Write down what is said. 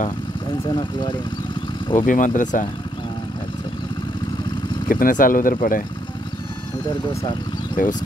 धनसोना फुलवाड़ी में। वो भी मदरसा है? हाँ। अच्छा, कितने साल उधर पढ़े? उधर 2 साल। तो।